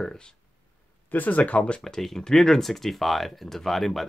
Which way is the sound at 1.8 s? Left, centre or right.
Centre.